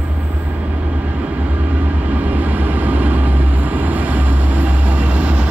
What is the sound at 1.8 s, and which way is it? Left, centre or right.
Vehicle, right.